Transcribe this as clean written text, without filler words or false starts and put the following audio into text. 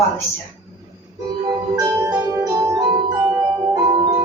Лися.